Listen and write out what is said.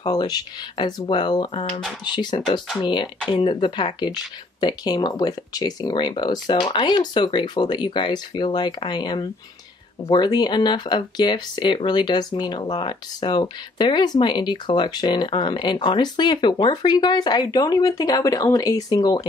Polish as well. She sent those to me in the package that came with Chasing Rainbows. So I am so grateful that you guys feel like I am worthy enough of gifts. It really does mean a lot. So there is my indie collection, and honestly, if it weren't for you guys, I don't even think I would own a single